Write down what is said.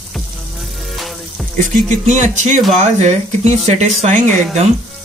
इसकी कितनी अच्छी आवाज़ है, कितनी सेटिस्फाइंग है एकदम।